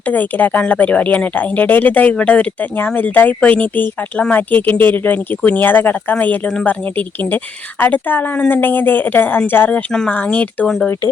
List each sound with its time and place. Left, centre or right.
0.0 s speech: left